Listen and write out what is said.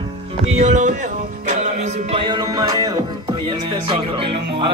Y yo lo veo, que la music pa' yo lo mareo. Estoy en el micro Este es otro. Que lo muevo.